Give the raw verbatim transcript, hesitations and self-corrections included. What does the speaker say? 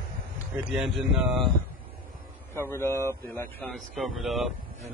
Got the engine uh, covered up, the electronics covered up, and